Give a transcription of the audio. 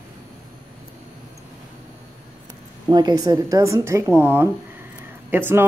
Like I said, it doesn't take long. It's not.